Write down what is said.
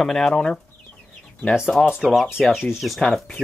Coming out on her. And that's the Australorp. See how she's just kind of